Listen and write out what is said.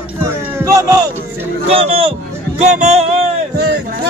¿Cómo? ¿Cómo? ¿Cómo?